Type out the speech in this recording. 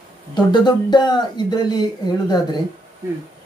ದೊಡ್ಡ ದೊಡ್ಡ ಇದರಲ್ಲಿ ಹೇಳುದಾದ್ರೆ.